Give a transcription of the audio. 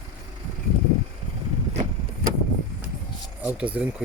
Auto z rynku.